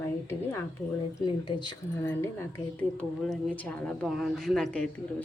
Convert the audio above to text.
వైట్వి ఆ పువ్వులు అయితే నేను తెచ్చుకున్నానండి. నాకైతే ఈ పువ్వులన్నీ చాలా బాగుంది. నాకైతే ఈరోజు.